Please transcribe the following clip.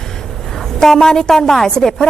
ต่อมาในตอนบ่ายเสด็จพระ